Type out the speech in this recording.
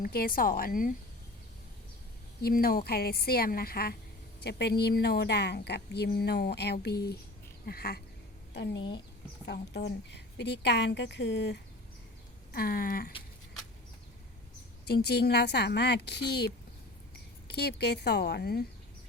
เกสร ยิมโนไคเลเซียมนะคะ จะเป็นยิมโนด่างกับยิมโน LB นะคะ ต้นนี้สองต้น วิธีการก็คือ จริงๆเราสามารถคีบเกสร